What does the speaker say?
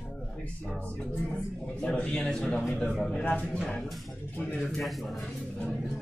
तर डिएनएसमा जाउँ, इन्टर गर्ने। कि मेरो क्यास।